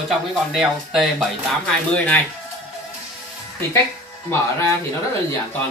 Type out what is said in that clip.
Trong cái con Dell T7820 này thì cách mở ra thì nó rất đơn giản, toàn.